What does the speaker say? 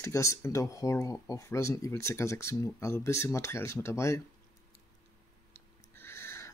Us in the Horror of Resident Evil, ca. 6 Minuten. Also ein bisschen Material ist mit dabei.